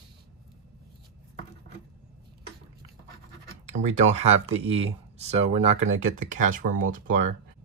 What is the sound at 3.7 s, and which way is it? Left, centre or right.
Speech, centre.